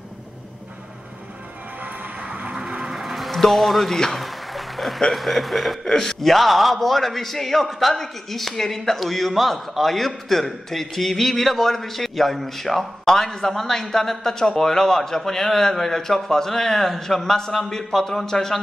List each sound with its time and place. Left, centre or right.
2.2 s train: right
2.5 s vehicle: centre
2.8 s music: centre
4.2 s a sound: centre
5.1 s a man's voice: centre